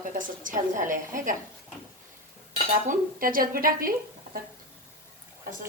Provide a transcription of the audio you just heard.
कसं छान झालंय, आहे का? आता आपण त्याच्यात बी टाकली. आता असं.